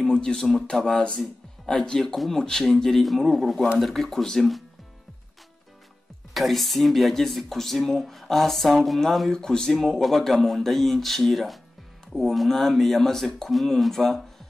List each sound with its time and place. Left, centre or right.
0.0 s speech: centre
0.9 s speech: left; by 4.6 s centre
6.3 s speech: centre
9.3 s speech: centre